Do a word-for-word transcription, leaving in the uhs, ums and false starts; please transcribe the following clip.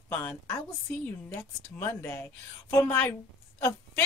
Fun. I will see you next Monday for my official.